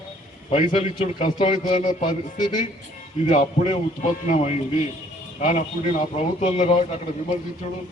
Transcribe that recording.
పైసలు ఇచ్చుడు కష్టమవుతుందన్న పరిస్థితి ఇది అప్పుడే ఉత్పన్నమైంది. కానీ అప్పుడు నేను ఆ ప్రభుత్వంలో కాబట్టి అక్కడ విమర్శించుడు.